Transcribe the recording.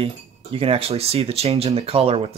You can actually see the change in the color with the